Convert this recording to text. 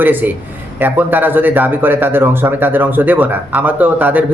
করেছি। এখন তারা যদি দাবি করে তাদের অংশ, আমি তাদের অংশ দেব না। আমার তো তাদের।